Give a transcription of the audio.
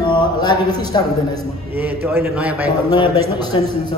लागेपछि स्टार्ट हुँदैन यसमा। ए, त्यो अहिले नयाँ बाइक, नयाँ बाइकमा स्ट्यान्ड सेन्सर।